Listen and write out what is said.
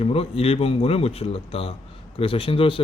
힘으로 일본군을 무찔렀다. 그래서 신돌석.